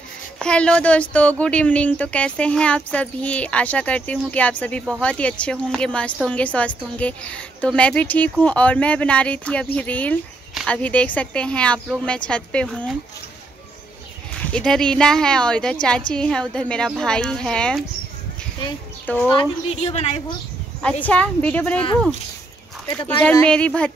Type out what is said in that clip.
Hello दोस्तों, good evening. तो कैसे हैं आप सभी? आशा करती हूँ कि आप सभी बहुत ही अच्छे होंगे, मस्त होंगे, स्वस्थ होंगे। तो मैं भी ठीक हूँ और मैं बना रही थी अभी रील। अभी देख सकते हैं आप लोग, मैं छत पे हूँ। इधर रीना है और इधर चाची है, उधर मेरा भाई है। तो वीडियो बनाई हो? अच्छा, वीडियो बनाई हो। इधर मेरी।